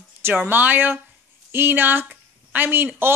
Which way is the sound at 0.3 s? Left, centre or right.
Right.